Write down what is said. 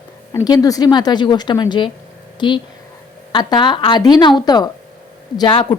आणखीन दुसरी महत्त्वाची गोष्ट म्हणजे की आता आधी नव्हतं, ज्या.